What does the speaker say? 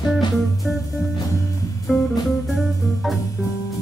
(no speech)